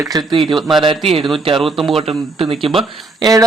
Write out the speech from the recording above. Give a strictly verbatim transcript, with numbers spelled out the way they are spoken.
ലക്ഷത്തി ഇരുപത്തിനാലായിരത്തി എഴുന്നൂറ്റി അറുപത്തൊമ്പത് വോട്ടിട്ട് നിൽക്കുമ്പോൾ ഏഴാം.